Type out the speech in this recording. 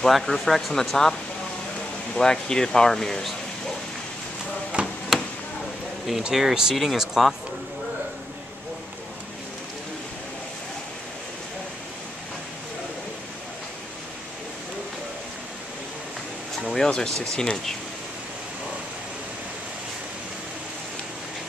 Black roof racks on the top, and black heated power mirrors. The interior seating is cloth. And the wheels are 16-inch.